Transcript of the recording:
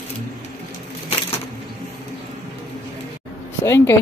So, ayun guys.